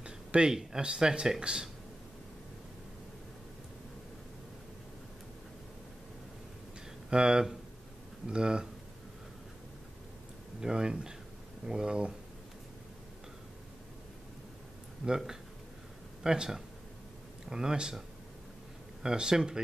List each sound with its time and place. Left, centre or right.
0.0 s speech: centre
7.1 s speech: centre
10.6 s speech: centre
15.0 s speech: centre
19.0 s speech: centre